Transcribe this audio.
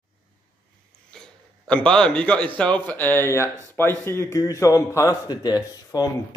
And bam, you got yourself a spicy Goujon pasta dish from